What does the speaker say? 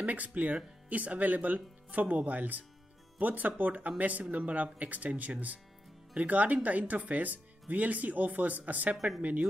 MXPlayer is available for mobiles. Both support a massive number of extensions. Regarding the interface, VLC offers a separate menu.